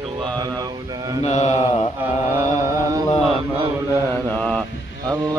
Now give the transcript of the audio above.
الله مولانا، الله مولانا، الله.